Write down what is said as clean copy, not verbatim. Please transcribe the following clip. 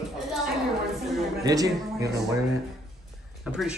I grew one somewhere, but I don't Did you? You don't know where it went. I'm pretty sure.